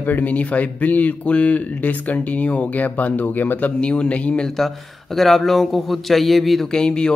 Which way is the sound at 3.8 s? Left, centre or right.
Left.